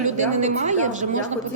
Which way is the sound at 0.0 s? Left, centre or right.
Right.